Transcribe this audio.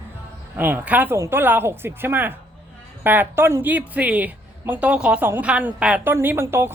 ค่าส่งต้นละ60ใช่ไหม8ต้น24บางโตขอ2,000 8ต้นนี้บางโต